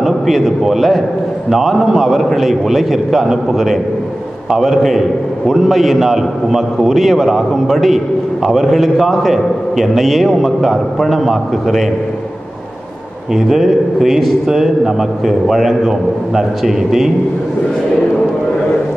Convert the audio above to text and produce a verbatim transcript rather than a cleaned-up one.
அனுப்பியது போல நானும் அவர்களை உலகிற்கு அனுப்புகிறேன். அவர்கள் உண்மையினால் உமக்கு உரியவராகும்படி அவர்களுக்காக என்னையே உமக்கு அர்ப்பணமாக்குகிறேன். இது கிறிஸ்து நமக்கு வழங்கும் நற்செய்தி.